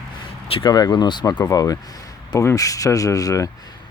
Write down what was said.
Ciekawe, jak będą smakowały. Powiem szczerze, że